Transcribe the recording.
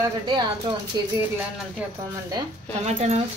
ಉಳ್ಳಾಗಡ್ಡಿ ಆದರೂ 1 ಕೆಜಿ ಇರಲ್ಲ ಅಂತ ಹೇಳಿ ತೊಗೊಂಬಂದೆ. ಟೊಮೆಟೊನು.